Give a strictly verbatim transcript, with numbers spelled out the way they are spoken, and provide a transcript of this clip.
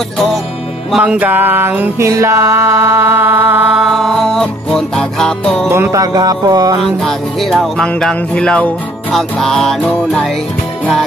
Og manggang hilaw. Buntag hapon, Buntag hapon, manggang hilaw, manggang hilaw. Ang kanunay nga.